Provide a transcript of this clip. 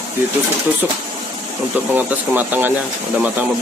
Ditusuk-tusuk untuk mengetes kematangannya, udah matang.